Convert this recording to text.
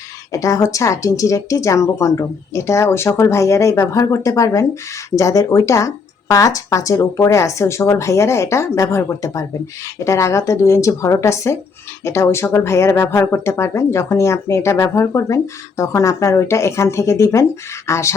এটা হচ্ছে 8 ইঞ্চির একটি জাম্বো কন্ডম। এটা ওই সকল ভাইয়ারাই ব্যবহার করতে পারবেন যাদের ওইটা 5, 5-এর উপরে আছে, ওই সকল ভাইয়ারা এটা ব্যবহার করতে পারবেন। এটার আগাতে 2 ইঞ্চি ভরট আছে, এটা ওই সকল ভাইয়ারা ব্যবহার করতে পারবেন। যখনই আপনি এটা ব্যবহার করবেন তখন আপনার ওইটা এখান থেকে দিবেন আর।